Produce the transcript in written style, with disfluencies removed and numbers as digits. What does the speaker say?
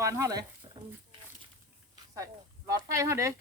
อนเฮาเลย ใส่หลอดไฟเฮาเด้